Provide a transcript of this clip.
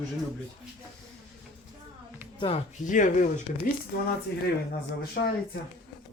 Дуже люблять. Так, є вилочка 212 гривень у нас залишається.